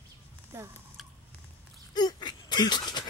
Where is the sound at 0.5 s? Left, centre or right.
Right.